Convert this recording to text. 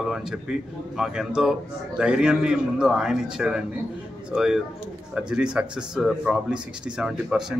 అని చెప్పి మాకెంతో ధైర్యాన్ని ముందు ఆయన ఇచ్చాడండి. So surgery success probably 60-70%